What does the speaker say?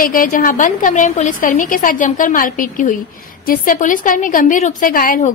गए, जहां बंद कमरे में पुलिसकर्मी के साथ जमकर मारपीट की हुई, जिससे पुलिसकर्मी गंभीर रूप से घायल हो।